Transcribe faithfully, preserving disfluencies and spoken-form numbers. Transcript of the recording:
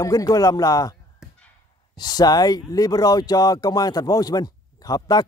Ống kính của Lâm là sợi libero cho Công an Thành phố Hồ Chí Minh hợp tác.